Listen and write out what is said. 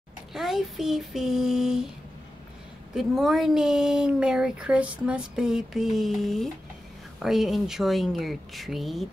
Hi, Fifi. Good morning. Merry Christmas, baby. Are you enjoying your treat?